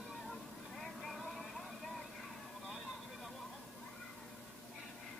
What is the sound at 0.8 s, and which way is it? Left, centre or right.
Vehicle, centre.